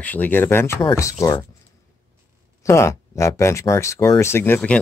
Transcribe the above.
Actually get a benchmark score. Huh, that benchmark score is significantly